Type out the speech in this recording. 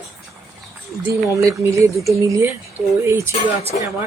ডিম অমলেট মিলিয়ে, দুটো মিলিয়ে। তো এই ছিল আজকে আমার।